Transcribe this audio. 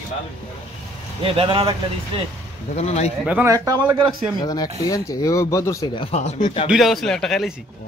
এ বেদনা থাকলে দিস রে। বেদনা নাই। বেদনা একটা আমার লাগে রাখছি আমি। বেদনা একটাই আনছে, এ বদর সেটা। দুইটা করছিলাম, একটা খাইলাইছি।